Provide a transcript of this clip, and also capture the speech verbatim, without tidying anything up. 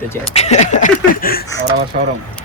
ওর আবার সরম।